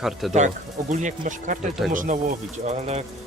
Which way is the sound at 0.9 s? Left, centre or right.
Right.